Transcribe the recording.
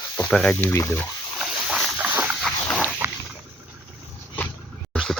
Попереднє відео. Можете.